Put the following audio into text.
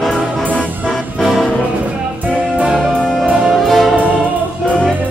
What about Jenny Bottles?